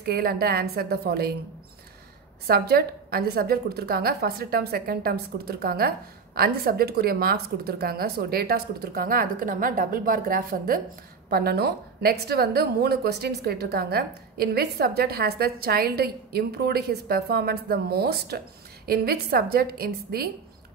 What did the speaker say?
Scale and answer the following. Subject அஞ்சு subject கொடுத்துருக்காங்க. First term, second terms கொடுத்துருக்காங்க. அஞ்சு சப்ஜெக்ட்க்குரிய மார்க்ஸ் கொடுத்துருக்காங்க. ஸோ டேட்டாஸ் கொடுத்துருக்காங்க. அதுக்கு நம்ம டபுள் பார் கிராஃப் வந்து பண்ணணும். நெக்ஸ்ட் வந்து மூணு கொஸ்டின்ஸ் கேட்டிருக்காங்க. In which subject has the child improved his performance the most? In which subject is the